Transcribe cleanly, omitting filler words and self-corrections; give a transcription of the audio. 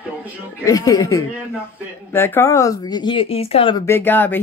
Now Carlos, he's kind of a big guy, but